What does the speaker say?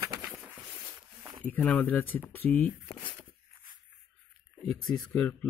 এখানে আমাদের আছে 3 x square.